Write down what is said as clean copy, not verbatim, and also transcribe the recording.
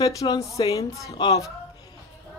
Patron saint of.